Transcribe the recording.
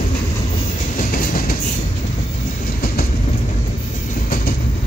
(no speech)